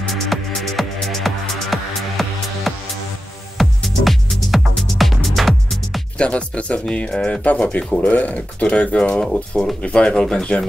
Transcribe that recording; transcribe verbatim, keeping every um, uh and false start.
Witam Was z pracowni Pawła Piechury, którego utwór Revival będziemy